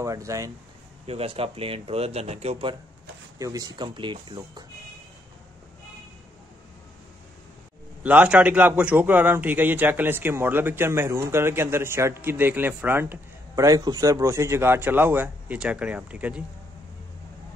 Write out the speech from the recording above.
हुआ डिज़ाइन। ये होगा इसका प्लेन ट्राउजर धनक के ऊपर। ये होगी इसकी complete look. Last article आपको शो करा रहा हूँ, ठीक है। ये चेक कर लें इसकी model picture maroon colour के अंदर, शर्ट की देख लें फ्रंट, बड़ा ही खूबसूरत ब्रोशे जुगाड़ चला हुआ है, ये चेक करें आप, ठीक है जी।